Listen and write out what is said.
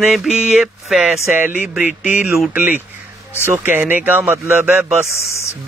ने भी ये सेलिब्रिटी लूट ली। सो कहने का मतलब है बस।